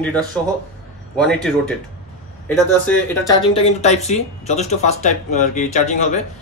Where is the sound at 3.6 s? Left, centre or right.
Centre.